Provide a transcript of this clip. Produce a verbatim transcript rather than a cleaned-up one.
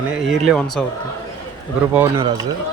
Yearly once అవుతుంది గురు పౌర్ణమి రోజు.